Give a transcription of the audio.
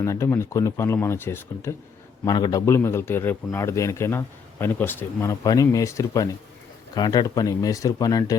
ఏంటంటే మనకి కొన్ని పనులు మనం చేసుకుంటే మనకు డబ్బులు మిగులుతాయి. రేపు నాడు దేనికైనా పనికి వస్తాయి. మన పని మేస్త్రి పని, కాంట్రాక్ట్ పని. మేస్త్రి పని అంటే.